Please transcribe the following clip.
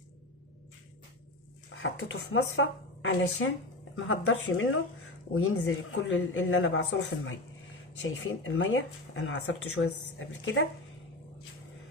حطيته في مصفى علشان ما هدرش منه وينزل كل اللي أنا بعصره في المية. شايفين المية؟ أنا عصرت شوية قبل كده.